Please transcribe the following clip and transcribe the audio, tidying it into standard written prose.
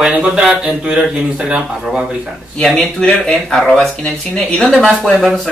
Pueden encontrar en Twitter y en Instagram, @brijales. Y a mí en Twitter en @esquinaelcine. ¿Y dónde más pueden ver nuestra